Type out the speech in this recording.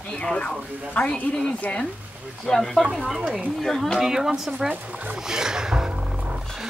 Are you eating again? Yeah, I'm fucking hungry. You're hungry. Do you want some bread?